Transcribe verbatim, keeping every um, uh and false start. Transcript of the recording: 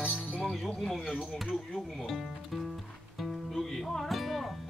구멍이 요 구멍이야, 요 구멍, 요, 요 구멍. 여기. 어, 알았어.